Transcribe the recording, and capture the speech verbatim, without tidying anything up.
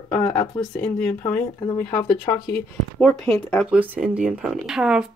Uh, Appaloosa Indian Pony, and then we have the chalky war paint Appaloosa Indian Pony. We have